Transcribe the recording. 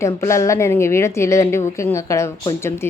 Temple అల్లా నేను ఇంక video తీయలేదండి, ఊరికే అక్కడ కొంచెం.